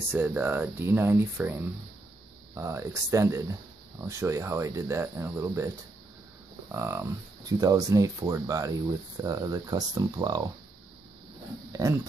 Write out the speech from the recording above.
Said D90 frame, extended. I'll show you how I did that in a little bit. 2008 Ford body with the custom plow and